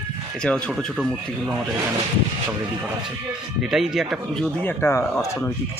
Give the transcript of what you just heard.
এছাড়াও ছোটো ছোটো মূর্তিগুলো আমাদের এখানে সব রেডি করা আছে। এটাই যে একটা পুজো দিয়ে একটা অর্থনৈতিক।